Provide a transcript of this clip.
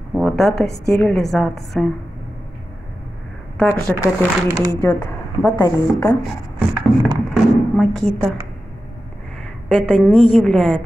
Вот дата стерилизации. Также к этой дрели идет батарейка Макита. Это не является